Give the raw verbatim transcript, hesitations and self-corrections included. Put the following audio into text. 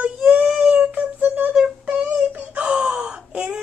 Yay, here comes another baby. Oh, it